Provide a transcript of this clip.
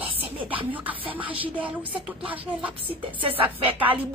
Se medam yo k ap fè maji dèyè l wi, se tout lajounen l ap site. Se sa k fè Kalibwa.